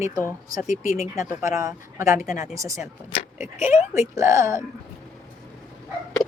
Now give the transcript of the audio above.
Nito sa TP-Link na to para magamit na natin sa cellphone. Okay, wait lang.